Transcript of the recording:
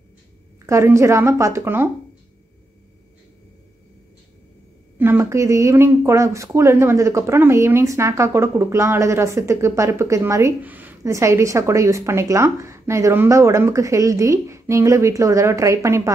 கரிஞ்சிராமல் பார்த்துக்கணும். நமக்கு இது ஈவினிங் கூட ஸ்கூல்லேருந்து வந்ததுக்கப்புறம் நம்ம ஈவினிங் ஸ்நாக்காக கூட கொடுக்கலாம், அல்லது ரசத்துக்கு, பருப்புக்கு இது மாதிரி இது சைட் டிஷ்ஷாக கூட யூஸ் பண்ணிக்கலாம். நான் இது ரொம்ப உடம்புக்கு ஹெல்தி. நீங்களும் வீட்டில் ஒரு தடவை ட்ரை பண்ணி.